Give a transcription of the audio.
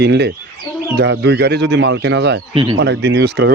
কিনলে যা দুই গাড়ি যদি মাল কেনা যায় অনেক দিন ইউজ করা।